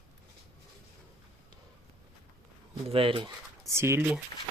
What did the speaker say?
Двері цілі.